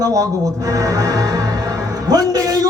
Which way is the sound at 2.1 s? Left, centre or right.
Right.